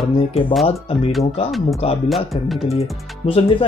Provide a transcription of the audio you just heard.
मरने के बाद अमीरों का मुकाबला करने के लिए। मुसन्निफ़।